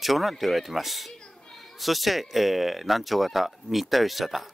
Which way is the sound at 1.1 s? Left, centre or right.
Centre.